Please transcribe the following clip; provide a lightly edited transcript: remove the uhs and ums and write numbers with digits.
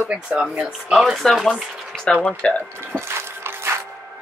Hoping so. I'm gonna skate. Oh, it's that one. It's that one cat.